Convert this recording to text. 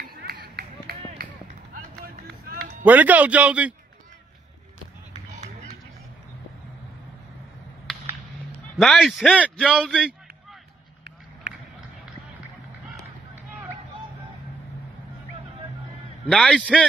Way to go, Jonesy. Nice hit, Jonesy. Nice hit.